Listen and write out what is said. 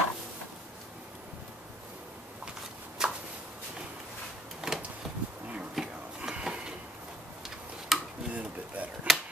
There we go. A little bit better.